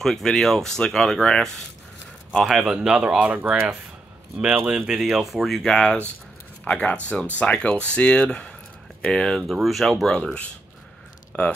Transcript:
Quick video of slick autographs. I'll have another autograph mail-in video for you guys. I got some Sycho Sid and the Rougeau Brothers.